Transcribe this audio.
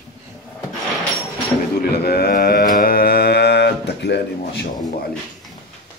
حمدولي لغاية تكلاني ما شاء الله عليك.